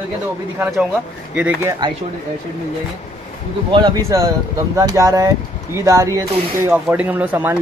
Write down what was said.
तो वो भी दिखाना चाहूँगा। ये देखिए आई शेड मिल जाएंगे, क्योंकि बहुत अभी रमज़ान जा रहा है, ईद आ रही है, तो उनके अकॉर्डिंग हम लोग सामान।